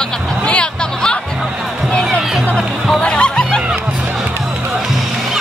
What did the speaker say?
目あったもん。あ。